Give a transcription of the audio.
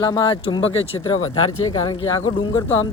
આમાં ચુંબકીય ક્ષેત્ર વધારે છે, કારણ કે આખો ડુંગર તો આમ.